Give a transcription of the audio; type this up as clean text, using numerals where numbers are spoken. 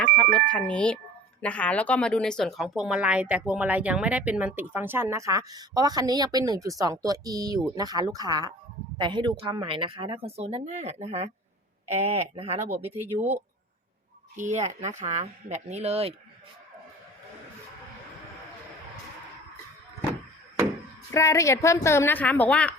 ครับรถคันนี้นะคะ แล้วก็มาดูในส่วนของพวงมาลัย แต่พวงมาลัยยังไม่ได้เป็น multifunction นะคะ เพราะว่าคันนี้ยังเป็น 1.2 ตัว E อยู่นะคะ ลูกค้า แต่ให้ดูความหมายนะคะด้านคอนโซลด้านหน้านะคะ แอร์นะคะ ระบบวิทยุ เกียร์นะคะ แบบนี้เลย รายละเอียดเพิ่มเติมนะคะ บอกว่า